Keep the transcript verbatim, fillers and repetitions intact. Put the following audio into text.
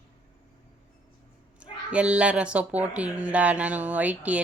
ಎಲ್ಲರ ಸಪೋರ್ಟಿಂದ ನಾನು I T.